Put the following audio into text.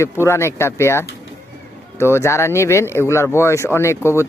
পুরান একটা পেয়ার। তো যারা নেবেন এগুলার বয়স অনেক কবুতর।